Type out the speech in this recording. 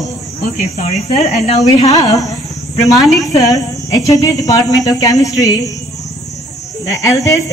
Okay, sorry, sir. And now we have Pramanik sir, HOD Department of Chemistry, the eldest